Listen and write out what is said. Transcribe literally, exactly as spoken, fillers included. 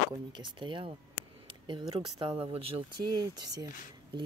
Подоконнике стояла. И вдруг стала вот желтеть, все.